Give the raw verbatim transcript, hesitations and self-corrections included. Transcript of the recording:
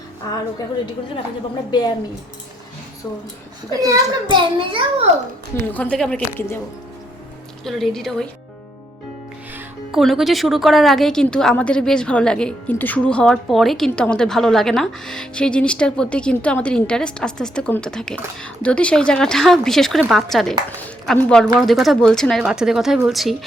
আর ওকে এখন রেডি করে দিলাম, এখন যাবো আমরা ব্যায়ামে। সো আমরা ব্যায়ামে যাবো। হুম, ওখান থেকে আমরা কেক কিনতে যাবো। চলো রেডিটা হই। কোনো কিছু শুরু করার আগেই কিন্তু আমাদের বেশ ভালো লাগে, কিন্তু শুরু হওয়ার পরে কিন্তু আমাদের ভালো লাগে না। সেই জিনিসটার প্রতি কিন্তু আমাদের ইন্টারেস্ট আস্তে আস্তে কমতে থাকে। যদি সেই জায়গাটা বিশেষ করে বাচ্চাদের, আমি বড় বড়দের কথা বলছি না, বাচ্চাদের কথাই বলছি।